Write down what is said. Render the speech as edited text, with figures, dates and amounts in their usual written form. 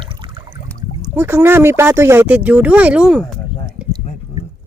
อุ้ยข้างหน้ามีปลาตัวใหญ่ติดอยู่ด้วยลุง ได้ไม่ฟื้น